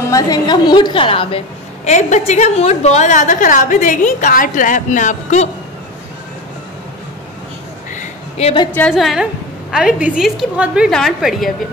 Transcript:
अम्मा से इनका मूड ख़राब है, एक बच्चे का मूड बहुत ज़्यादा ख़राब है, देखिए काट रहा है अपने आप को। ये बच्चा जो है ना अभी बिजी, इसकी बहुत बड़ी डांट पड़ी है अभी।